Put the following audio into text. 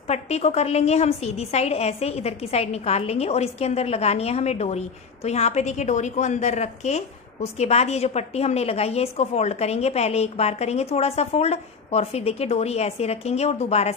पट्टी को कर लेंगे हम सीधी साइड, ऐसे इधर की साइड निकाल लेंगे और इसके अंदर लगानी है हमें डोरी। तो यहाँ पे देखिए डोरी को अंदर रख के उसके बाद ये जो पट्टी हमने लगाई है इसको फोल्ड करेंगे। पहले एक बार करेंगे थोड़ा सा फोल्ड और फिर देखिए डोरी ऐसे रखेंगे और दोबारा।